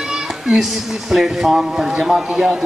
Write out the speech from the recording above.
इस प्लेटफॉर्म पर जमा किया।